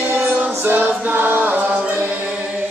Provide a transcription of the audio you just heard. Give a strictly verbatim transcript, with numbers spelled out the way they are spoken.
Of knowledge.